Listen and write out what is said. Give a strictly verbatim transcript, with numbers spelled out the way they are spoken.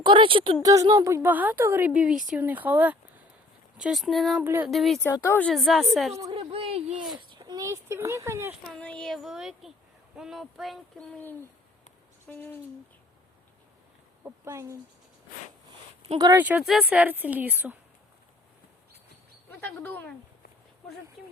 Коротше, тут должно бути багато грибів їстівних, але щось не наблю. Дивіться, ото вже за серце. Там гриби є. Не їстівні, звісно, але є великі. Воно пеньки мені. Манюнькі. Опенькі. Ну, коротше, оце серце лісу. Ми так думаємо. Може, в тім.